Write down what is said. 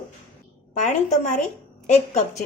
પાણી તમારે 1 કપ.